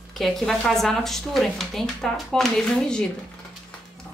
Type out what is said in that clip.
Porque aqui vai casar na costura, então tem que estar com a mesma medida.